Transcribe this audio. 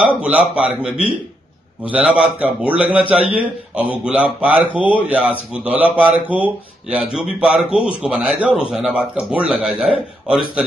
गुलाब park में भी हुसैनाबाद का बोर्ड लगना चाहिए और वो गुलाब पार्क हो या आसिफुद्दौला पार्क हो या जो भी पार्क हो उसको बनाया जाए और हुसैनाबाद का बोर्ड लगाया जाए और इस।